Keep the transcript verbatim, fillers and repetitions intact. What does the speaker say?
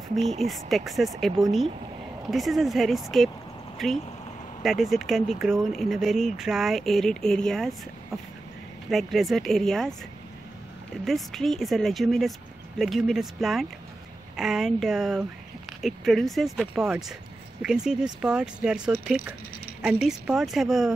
Me is Texas ebony. This is a xeriscape tree, that is, it can be grown in a very dry, arid areas of like desert areas. This tree is a leguminous leguminous plant, and uh, it produces the pods. You can see these pods, they are so thick, and these pods have a